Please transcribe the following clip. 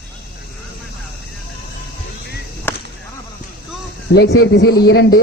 Leg side திசையில் 2.